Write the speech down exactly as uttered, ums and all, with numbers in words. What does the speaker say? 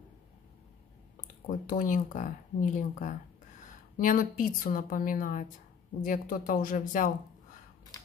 Такое тоненькое, миленькое. Мне оно пиццу напоминает, где кто-то уже взял.